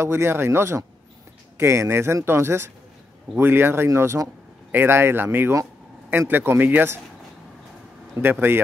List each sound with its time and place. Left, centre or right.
0.0 s speech: right
8.2 s speech: right